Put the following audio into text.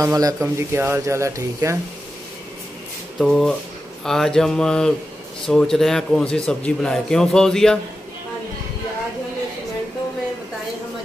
अस्सलाम जी, क्या हाल चाल है? ठीक है। तो आज हम सोच रहे हैं कौन सी सब्ज़ी बनाए, क्यों फौजिया? हाँ जी, आज हमें कमेंटों में बताएं हम।